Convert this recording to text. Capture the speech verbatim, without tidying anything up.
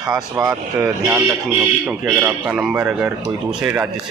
खास बात ध्यान रखनी होगी, क्योंकि अगर आपका नंबर अगर कोई दूसरे राज्य से।